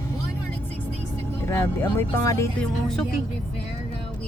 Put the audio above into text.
Grabe, amoy pa nga dito yung usok eh. Rivera.